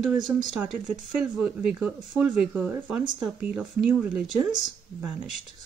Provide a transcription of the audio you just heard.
Hinduism started with full vigor once the appeal of new religions vanished.